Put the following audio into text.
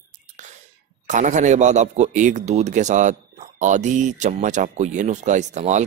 खाना खाने के बाद आपको एक दूध के साथ आधी चम्मच आपको ये नुस्खा इस्तेमाल।